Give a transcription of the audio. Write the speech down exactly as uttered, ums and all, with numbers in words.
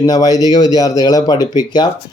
പിന്നെ വൈദിക വിദ്യാർത്ഥികളെ പഠിപ്പിക്കാം.